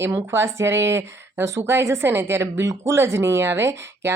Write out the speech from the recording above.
એ મુખવાસ જ્યારે સુકાઈ જશે ને ત્યારે બિલકુલ જ નહીં આવે કે.